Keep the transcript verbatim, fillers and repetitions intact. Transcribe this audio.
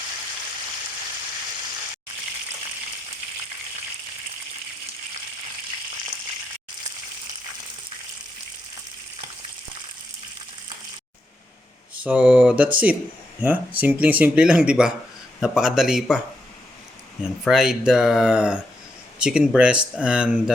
So, that's it. Yeah? Simpleng-simple lang, di ba? Napakadali pa. Yan, fried uh, chicken breast and.